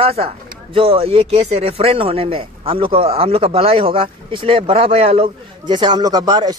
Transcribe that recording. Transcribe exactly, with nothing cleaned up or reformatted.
सा जो ये केस है रेफरेंट होने में हम लोग को हम लोग का भलाई होगा। इसलिए बड़ा भैया लोग जैसे हम लोग का बार।